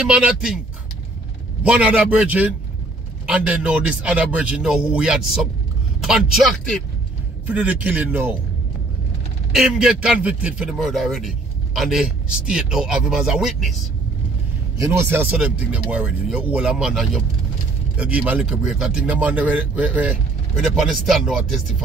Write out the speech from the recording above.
Man, I think one other brethren, and then now this other brethren now who he had subcontracted to do the killing now. Him get convicted for the murder already. And the state now have him as a witness. You know, say I saw them thing them already. You hold a man and you give him a little break. I think the man where they on the stand now testify.